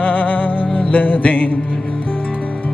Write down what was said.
Aladdin.